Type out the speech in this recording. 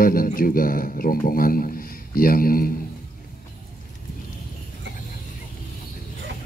Dan juga rombongan yang.